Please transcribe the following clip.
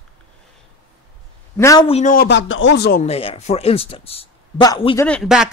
Now we know about the ozone layer, for instance, but we didn't back